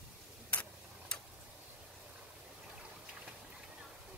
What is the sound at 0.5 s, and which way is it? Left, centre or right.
Tick-tock, centre.